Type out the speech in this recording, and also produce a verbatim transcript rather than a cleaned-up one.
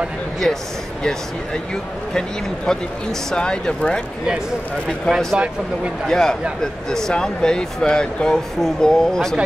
Yes, yes. You can even put it inside a rack. Yes. Uh, because light from the window. Yeah, yeah. The, the sound wave uh, go through walls. Okay.